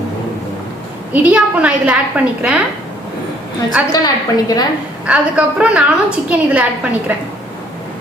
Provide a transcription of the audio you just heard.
இடியாப்பம் நான் இதில் ஆட் பண்ணிக்கிறேன். நான் சிக்கன் ஆட் பண்ணிக்கிறேன். அதுக்கப்புறம் நானும் சிக்கன் இதில் ஆட் பண்ணிக்கிறேன்.